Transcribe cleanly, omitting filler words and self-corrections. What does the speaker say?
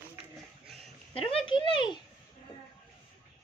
Tara nga kilay.